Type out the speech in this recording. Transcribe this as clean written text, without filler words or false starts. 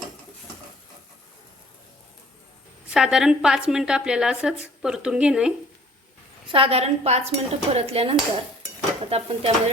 साधारण 5 मिनटं आपल्याला असंच परतून घेणं आहे. साधारण 5 मिनटं परतल्यानंतर आता आपण त्यामध्ये